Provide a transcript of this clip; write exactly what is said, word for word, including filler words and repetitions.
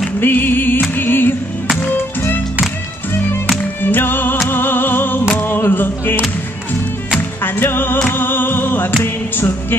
Me. No more looking. I know I've been tooken.